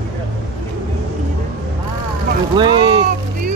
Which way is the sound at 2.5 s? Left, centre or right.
Centre.